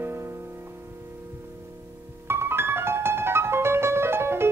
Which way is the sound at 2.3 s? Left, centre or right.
Right.